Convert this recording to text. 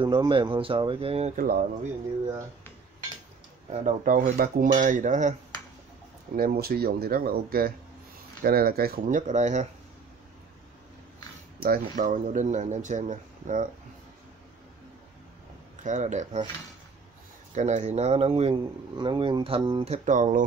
Tương đối mềm hơn so với cái loại mà ví dụ như đầu trâu hay Bakuma gì đó ha. Anh em mua sử dụng thì rất là ok. Cây này là cây khủng nhất ở đây ha. Đây một đầu nhô đinh này anh em xem nha. Đó. Khá là đẹp ha. Cây này thì nó nguyên thanh thép tròn luôn.